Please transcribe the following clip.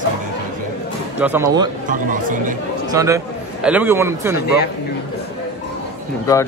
Y'all talking about what? Talking about Sunday. Sunday? Hey, let me get one of them tenders, bro. Afternoon. God.